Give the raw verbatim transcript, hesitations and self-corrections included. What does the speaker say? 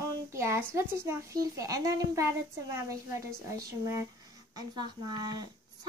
Und ja, es wird sich noch viel verändern im Badezimmer, aber ich wollte es euch schon mal einfach mal zeigen.